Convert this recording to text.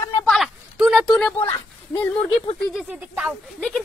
करने वाला। तूने बोला मैं मुर्गी पुत्री जैसे दिखता हूँ, लेकिन।